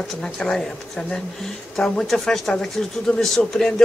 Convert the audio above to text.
Naquela época, né? Estava muito afastada, aquilo tudo me surpreendeu.